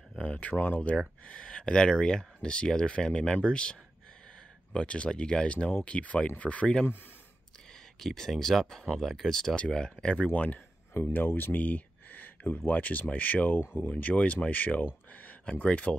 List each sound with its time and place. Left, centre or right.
0.2 s speech: left
4.7 s speech: centre
8.0 s speech: centre
10.1 s speech: left
11.1 s a sound: left
12.6 s speech: left
13.6 s speech: left